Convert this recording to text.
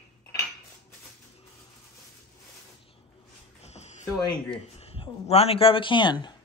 So angry. Ronnie, grab a can.